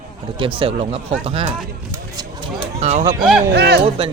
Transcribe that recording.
มาดูเกมเสิร์ฟลงครับ6-5เอาครับ โอ้โหเป็น